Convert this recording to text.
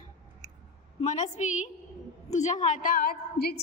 मनस्वी, तुझ्या हातात जे.